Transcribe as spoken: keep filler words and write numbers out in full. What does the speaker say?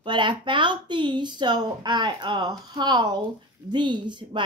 But I found these, so I uh, hauled these right.